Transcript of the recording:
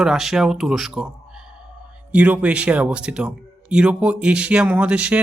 Russia ও তুরস্ক। Europe ও এশিয়ায় অবস্থিত। ইউরোপ ও এশিয়া মহাদেশে।